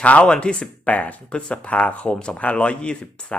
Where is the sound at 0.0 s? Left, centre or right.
Left.